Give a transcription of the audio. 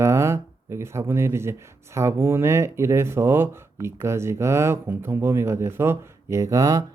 여기 4분의 1이지. 4분의 1에서 2까지가 공통범위가 돼서 얘가